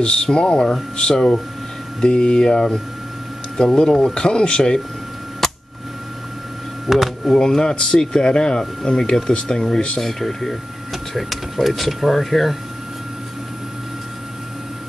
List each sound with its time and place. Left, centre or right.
0.0 s speech: left
5.4 s a sound: centre
6.9 s speech: centre
7.2 s speech: centre
9.9 s speech: centre
10.9 s speech: centre